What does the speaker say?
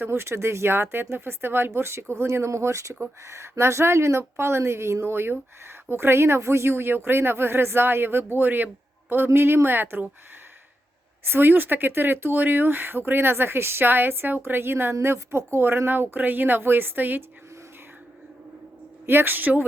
Тому що дев'ятий етнофестиваль «Борщик у глиняному горщику». На жаль, він обпалений війною. Україна воює, Україна вигризає, виборює по міліметру свою ж таки територію. Україна захищається, Україна невпокорена, Україна вистоїть. Якщо